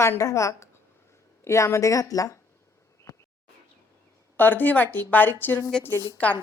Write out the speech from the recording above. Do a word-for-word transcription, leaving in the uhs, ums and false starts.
पांढरा भाग यामध्ये घातला. अर्धी वाटी बारीक चिरून घेतलेली कांदा.